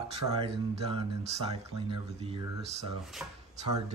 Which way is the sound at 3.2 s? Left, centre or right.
Centre.